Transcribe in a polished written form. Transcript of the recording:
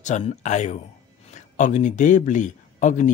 वचन आयो। अग्निदेवले अग्नि।